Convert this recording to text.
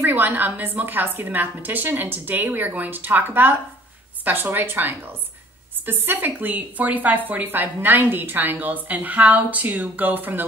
Everyone, I'm Ms. Mulkowsky, the mathematician, and today we are going to talk about special right triangles, specifically 45, 45, 90 triangles, and how to go from the